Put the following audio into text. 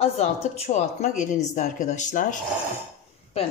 Azaltıp çoğaltmak elinizde arkadaşlar. Ben